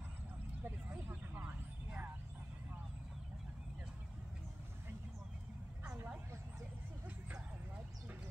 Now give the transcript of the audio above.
But it's going to be hot. Yeah, that's the problem. And you I like what he did. See, this is what I like.